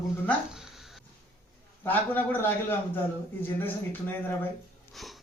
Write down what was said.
అనుకుంటున్నా. రాకున్నా కూడా రాఖీలు పంపుతారు. ఈ జనరేషన్ ఇట్లున్నాయి బాయ్.